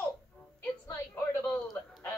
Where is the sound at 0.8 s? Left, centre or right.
Left.